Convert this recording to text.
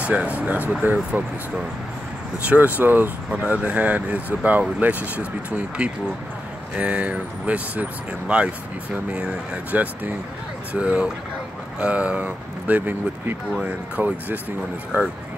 Success. That's what they're focused on. Mature souls, on the other hand, is about relationships between people and relationships in life, you feel me? And adjusting to living with people and coexisting on this earth, you